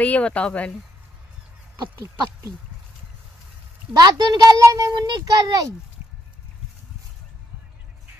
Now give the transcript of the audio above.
ये बताओ पहले। पत्ती पत्ती दातुन कर रही, मैं मुन्नी कर रही।